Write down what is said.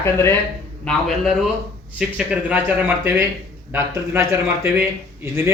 ಯಾಕಂದರೆ ನಾವೆಲ್ಲರೂ ಶಿಕ್ಷಕರ ದಿನಾಚರಣೆ ಮಾಡ್ತೇವೆ, ಡಾಕ್ಟರ್ ದಿನಾಚರಣೆ ಮಾಡ್ತೇವೆ, ಇಂಜಿನಿಯರ್.